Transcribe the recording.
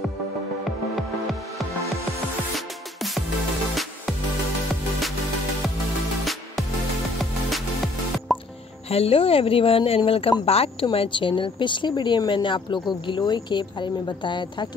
Hello everyone and welcome back to my channel. पिछले video में मैंने आप लोगों को गिलोय के बारे में बताया था कि